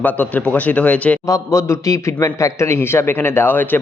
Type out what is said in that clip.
সংবাদপত্রে প্রকাশিত হয়েছে। সম্ভাব্য দুটি ফিটমেন্ট ফ্যাক্টরি হিসাব এখানে দেওয়া হয়েছে।